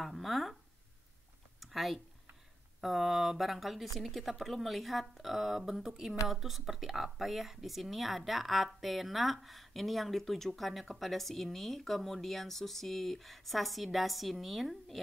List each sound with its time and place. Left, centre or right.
0.0 s speech: centre
1.6 s a sound: centre
2.8 s speech: centre